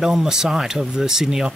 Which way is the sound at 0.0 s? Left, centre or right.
Centre.